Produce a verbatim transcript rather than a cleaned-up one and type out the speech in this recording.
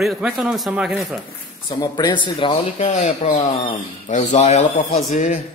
Como é que é o nome dessa máquina aí, Fran? Essa é uma prensa hidráulica, é pra, vai usar ela para fazer.